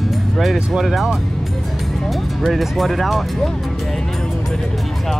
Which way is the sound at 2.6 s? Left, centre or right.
Centre.